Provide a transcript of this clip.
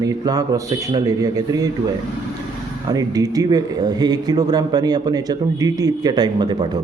आणि इथला हा cross sectional area काहीतरी A2 आहे आणि dt हे 1 किलोग्रॅम पाणी आपण याच्यातून dt इतक्या टाईममध्ये पाठवतो.